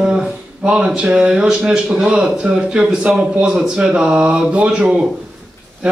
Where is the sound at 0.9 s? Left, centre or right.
Centre.